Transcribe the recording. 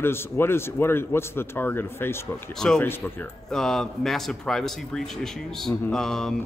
What's the target of Facebook on Facebook here? Massive privacy breach issues.